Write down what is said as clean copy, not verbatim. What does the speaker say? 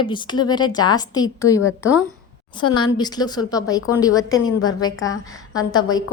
ಬಿಸಿಲು ಬೇರೆ ಜಾಸ್ತಿ ಇತ್ತು ಇವತ್ತು. ಸೊ ನಾನು ಬಿಸಿಲಿಗೆ ಸ್ವಲ್ಪ ಬೈಕೊಂಡು, ಇವತ್ತೇ ನೀನು ಬರಬೇಕಾ ಅಂತ.